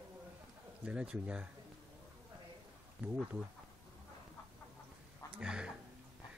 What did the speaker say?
Đấy là chủ nhà, bố của tôi.